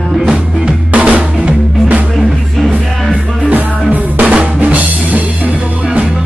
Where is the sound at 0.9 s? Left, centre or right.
Right.